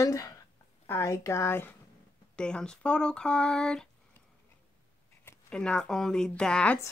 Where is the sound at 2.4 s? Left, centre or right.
Centre.